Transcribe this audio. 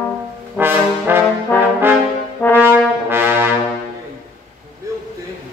Ei, no meu tempo.